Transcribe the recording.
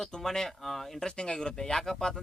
ತುಂಬಾನೇ ಇಂಟ್ರೆಸ್ಟಿಂಗ್ ಆಗಿರುತ್ತೆ. ಯಾಕಪ್ಪ ಅಂತಂದ್ರೆ.